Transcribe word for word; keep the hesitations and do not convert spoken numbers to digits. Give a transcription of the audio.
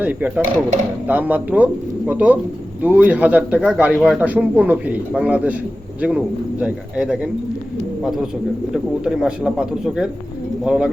এই পেয়ারটা সংগ্রহ করতে পারেন। দাম মাত্র কত? দুই হাজার টাকা। গাড়ি ভাড়াটা সম্পূর্ণ ফ্রি, বাংলাদেশ যে কোনো জায়গা। এই দেখেন পাথর চোখের দুটো কবুতরই মার্শাল্লাহ পাথর চোখের। ভালো লাগলে।